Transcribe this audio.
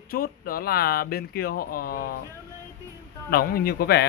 Chút đó là bên kia họ đóng hình như có vẻ.